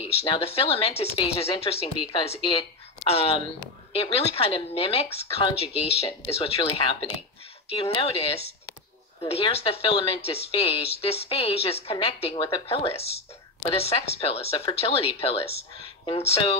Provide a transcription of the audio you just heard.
Now, the filamentous phage is interesting because it really kind of mimics conjugation is what's really happening. If you notice, here's the filamentous phage. This phage is connecting with a pilus, with a sex pilus, a fertility pilus. And so